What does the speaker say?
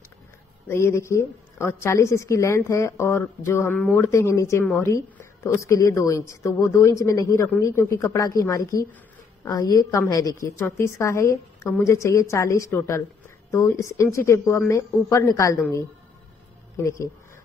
तो ये देखिए, और 40 इसकी लेंथ है और जो हम मोड़ते हैं नीचे मोहरी तो उसके लिए 2 इंच, तो वो 2 इंच में नहीं रखूंगी क्योंकि कपड़ा की हमारी की ये कम है। देखिए 34 का है ये और मुझे चाहिए 40 टोटल। तो इस इंची टेप को अब मैं ऊपर निकाल दूंगी। ये देखिए।